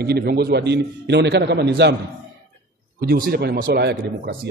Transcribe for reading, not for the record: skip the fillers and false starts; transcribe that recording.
Wengine viongozi wa dini, inaonekana kama ni dhambi kujihusisha kwenye masuala haya ya kidemokrasia.